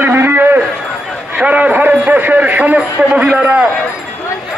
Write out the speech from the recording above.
মিলিয়ে সারা ভারতবর্ষের সমস্ত মহিলারা।